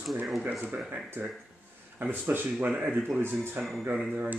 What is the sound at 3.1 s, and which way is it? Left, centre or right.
Speech, right.